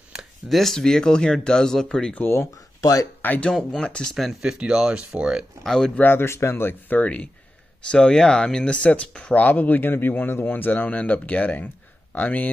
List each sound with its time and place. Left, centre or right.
0.1 s a sound: centre
0.6 s speech: centre
2.1 s speech: left
2.8 s speech: left
3.2 s speech: left
3.5 s speech: centre
5.6 s speech: centre
5.9 s speech: left